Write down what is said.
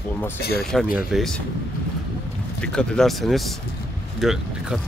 Olması gereken yerdeyiz. Dikkat ederseniz, dikkat.